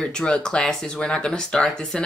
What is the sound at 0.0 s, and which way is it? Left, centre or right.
Speech, centre.